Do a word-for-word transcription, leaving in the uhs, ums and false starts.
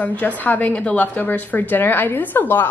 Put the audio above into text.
I'm just having the leftovers for dinner. I do this a lot.